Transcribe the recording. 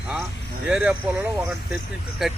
Area పొలంలో ఒకటి తెప్పించి కట్టి.